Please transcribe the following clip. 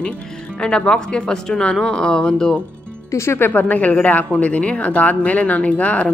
And ಆ ಬಾಕ್ಸ್ಗೆ first ನಾನು ಒಂದು ಟಿಶ್ಯೂ ಪೇಪರ್ನ ಕೆಳಗಡೆ ಹಾಕ್ಕೊಂಡಿದ್ದೀನಿ. ಅದಾದಮೇಲೆ ನಾನೀಗ.